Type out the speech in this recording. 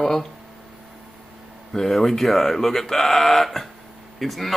There we go. Look at that. It's